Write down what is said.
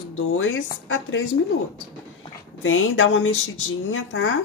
2 a 3 minutos. Vem, dá uma mexidinha, tá?